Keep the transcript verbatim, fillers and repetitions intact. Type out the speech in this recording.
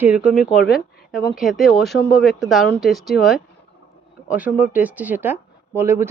সেরকমই করবেন এবং খেতে অসম্ভব একটা দারুণ টেস্টি হয়, অসম্ভব টেস্টি সেটা বলে।